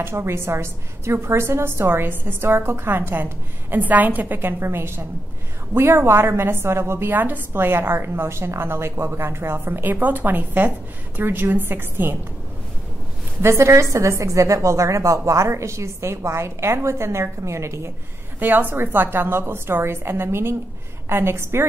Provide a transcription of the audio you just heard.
Natural resource through personal stories, historical content, and scientific information. We Are Water Minnesota will be on display at Art in Motion on the Lake Wobegon Trail from April 25th through June 16th. Visitors to this exhibit will learn about water issues statewide and within their community. They also reflect on local stories and the meaning and experience.